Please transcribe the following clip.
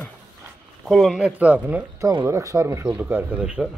Kolonun etrafını tam olarak sarmış olduk arkadaşlar.